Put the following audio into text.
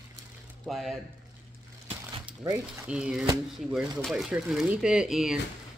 Plaid, right? And she wears the white shirts underneath it, and